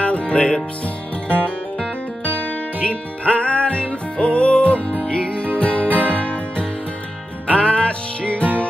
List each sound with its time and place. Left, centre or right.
0.0 s music: left
2.4 s music: left